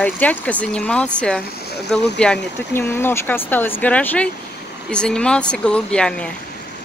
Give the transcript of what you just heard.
Дядька занимался голубями. Тут немножко осталось гаражей и занимался голубями.